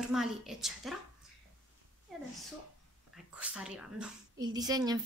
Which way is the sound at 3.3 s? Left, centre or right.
Centre.